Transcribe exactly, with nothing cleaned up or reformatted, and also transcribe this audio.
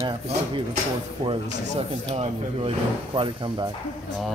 Specifically the fourth quarter. This is the second time you've really made quite a comeback.